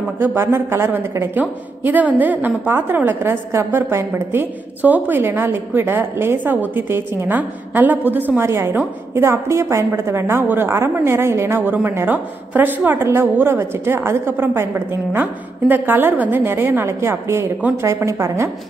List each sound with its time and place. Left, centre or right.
0.2 s a woman's voice: right